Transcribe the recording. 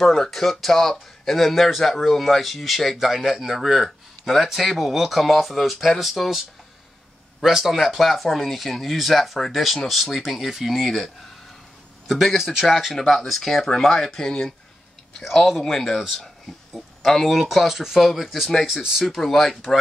Burner cooktop, and then there's that real nice U-shaped dinette in the rear. Now that table will come off of those pedestals, rest on that platform, and you can use that for additional sleeping if you need it. The biggest attraction about this camper, in my opinion, all the windows. I'm a little claustrophobic. This makes it super light, bright.